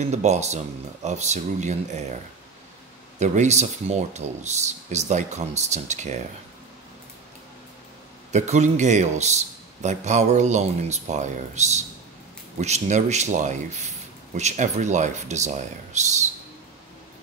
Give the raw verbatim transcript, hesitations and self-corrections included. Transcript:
In the bosom of cerulean air, the race of mortals is thy constant care. The cooling gales thy power alone inspires, which nourish life, which every life desires.